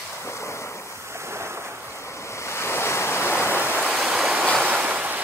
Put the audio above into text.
(no speech)